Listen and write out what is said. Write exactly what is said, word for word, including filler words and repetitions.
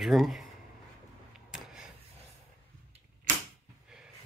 Bedroom.